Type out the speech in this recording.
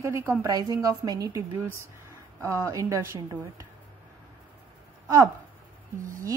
Comprising of many tubules indulged into it. अब ये